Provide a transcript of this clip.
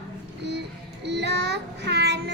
लहान.